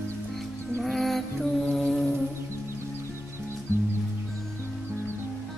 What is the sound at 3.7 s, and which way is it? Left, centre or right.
Music, left.